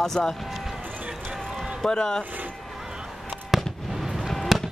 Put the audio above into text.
But.